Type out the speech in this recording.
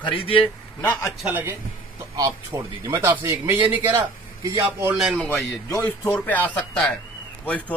खरीदिए, ना अच्छा लगे तो आप छोड़ दीजिए। मैं तो आपसे एक, मैं ये नहीं कह रहा कि जी आप ऑनलाइन मंगवाइए, जो स्टोर पे आ सकता है वो स्टोर।